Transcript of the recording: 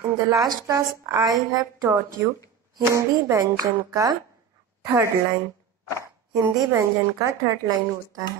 In the last class I have taught you Hindi व्यंजन का third line. Hindi व्यंजन का third line होता है।